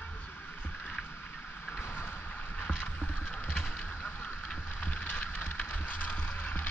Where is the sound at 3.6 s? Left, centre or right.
Left.